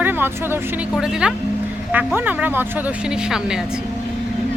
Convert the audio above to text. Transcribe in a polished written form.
মৎস্যদর্শিনী করে দিলাম। এখন আমরা মৎস্যদর্শিনীর সামনে আছি।